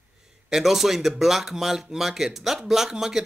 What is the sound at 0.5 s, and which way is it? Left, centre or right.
Speech, centre.